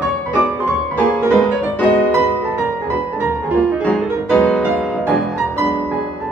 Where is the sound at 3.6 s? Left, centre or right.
Centre.